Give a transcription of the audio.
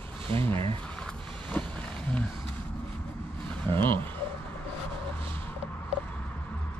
Swing there. Oh.